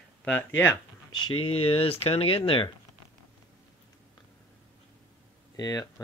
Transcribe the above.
But yeah, she is kind of getting there. Yeah,